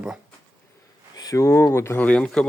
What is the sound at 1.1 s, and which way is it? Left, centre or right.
Speech, left.